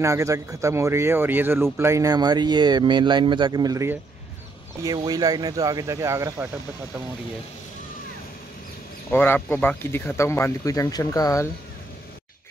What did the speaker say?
आगे जाके ख़त्म हो रही है और ये जो लूप लाइन है हमारी ये मेन लाइन में जाके मिल रही है। ये वही लाइन है जो आगे जाके आगरा फाटक पे ख़त्म हो रही है। और आपको बाकी दिखाता हूँ बांदीकुई जंक्शन का हाल।